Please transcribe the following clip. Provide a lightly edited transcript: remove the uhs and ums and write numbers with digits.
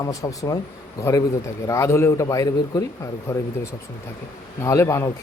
আমার সবসময় ঘরের ভিতরে থাকে। রাত হলে ওটা বাইরে বের করি, আর ঘরের ভিতরে সবসময় থাকে, নাহলে বানর।